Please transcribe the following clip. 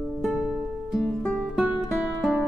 (no speech)